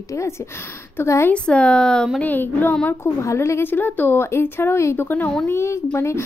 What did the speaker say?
ঠিক আছে। তো গাইস মানে এইগুলো আমার খুব ভালো লেগেছিলো। তো এছাড়াও এই দোকানে অনেক মানে।